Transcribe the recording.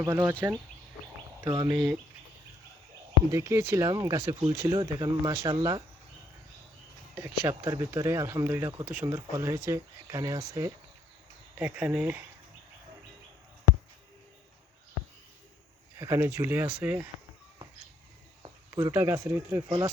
ভালো আছেন। তো আমি দেখিয়েছিলাম গাছে ফুল ছিল, দেখেন মাশাআল্লাহ এক সপ্তাহের ভিতরে আলহামদুলিল্লাহ কত সুন্দর ফল হয়েছে। এখানে আছে, এখানে এখানে ঝুলে আছে, পুরোটা গাছের ভিতরে ফল আছে।